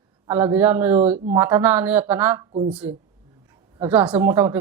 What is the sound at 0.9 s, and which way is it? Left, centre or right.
Speech, right.